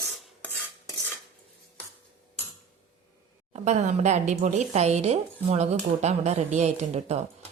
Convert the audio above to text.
അപ്പോൾ അത് നമ്മുടെ അടിപൊളി തൈര് മുളക് കൂട്ടാൻ ഇവിടെ റെഡി ആയിട്ടുണ്ട് കേട്ടോ.